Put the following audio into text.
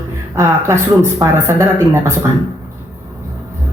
Classrooms para sa darating na pasukan.